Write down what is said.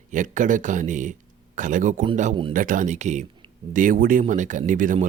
ఎక్కడ కానీ కలగకుండా ఉండటానికి దేవుడే మనకు అన్ని విధములు.